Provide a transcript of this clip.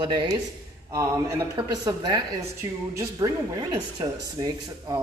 Days. And the purpose of that is to just bring awareness to snakes.